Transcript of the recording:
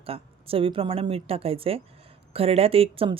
चवीप्रमाणे मीठ टाकायचे. खरड्यात 1 चमचा.